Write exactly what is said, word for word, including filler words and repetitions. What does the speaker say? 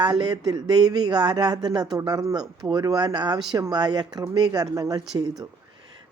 ആലയത്തിൽ ദൈവിക ആരാധന തുടർന്ന് പോരുവാൻ ആവശ്യമായ ക്രമീകരണങ്ങൾ ചെയ്തു.